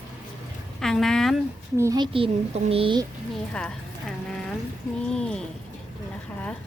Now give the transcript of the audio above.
อ่างน้ำมีให้กินตรงนี้นี่ค่ะ อ่างน้ำนี่ นะคะ